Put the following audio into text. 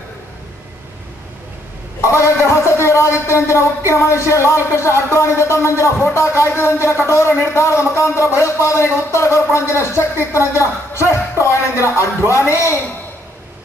ಅವಾಗ ಗೃಹ ಸಚಿವರಾಗಿತ್ತಂಚಿನ ಉಕ್ಕಿನ ಮನುಷ್ಯ ಲಾಲ್ ಕೃಷ್ಣ ಅಡ್ವಾಣಿ ತನ್ನಂಚಿನ ಫೋಟೋ ಕಾಯ್ದದಂಚಿನ ಕಠೋರ ನಿರ್ಧಾರದ ಮುಖಾಂತರ ಭಯೋತ್ಪಾದನೆಗೆ ಉತ್ತರ ಕೊರಪಣಂಚಿನ ಶಕ್ತಿ ಇತ್ತನಂಚಿನ ಶ್ರೇಷ್ಠವಾಯಿನಂಚಿನ ಅಡ್ವಾಣಿ.